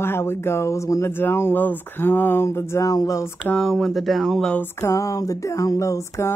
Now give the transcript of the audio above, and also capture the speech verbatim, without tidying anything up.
How it goes when the downloads come, the downloads come, when the downloads come, the downloads come.